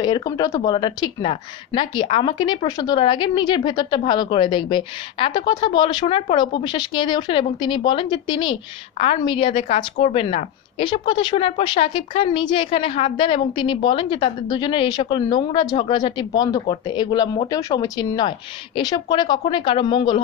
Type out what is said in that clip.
এরকমটাও তো বলাটা ঠিক না, নাকি? আমাকে নিয়ে প্রশ্ন তোলার আগে নিজের ভেতরটা ভালো করে দেখবে। এত কথা শোনার পর অপু বিশ্বাস কেঁদে ওঠেন এবং তিনি বলেন যে তিনি আর মিডিয়াতে কাজ করবেন না। এসব কথা শোনার পর শাকিব খান নিজে এখানে হাত দেন এবং তিনি বলেন যে তাদের দুজনের এই সকল নোংরা ঝগড়াঝাটি বন্ধ করতে, এগুলা মোটেও সমীচীন নয়, এসব করে কখনোই কারো মঙ্গল।